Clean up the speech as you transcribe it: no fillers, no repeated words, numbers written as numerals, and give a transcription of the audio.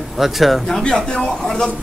अच्छा। यहाँ भी आते हैं वो 8-10।